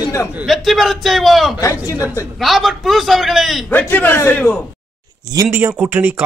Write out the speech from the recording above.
வெற்றி பெறச் செய்வோம். ராபர்ட் புரூஸ் அவர்களை வெற்றி பெற செய்வோம். இந்தியா கூட்டணி.